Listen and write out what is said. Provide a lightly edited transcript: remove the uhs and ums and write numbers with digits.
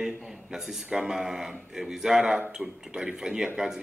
Na sisi kama wizara tutalifanyia kazi.